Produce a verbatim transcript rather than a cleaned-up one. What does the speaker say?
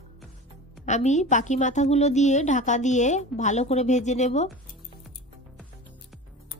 আমি বাকি মাথাগুলো দিয়ে ঢাকা দিয়ে ভালো করে ভেজে নেব।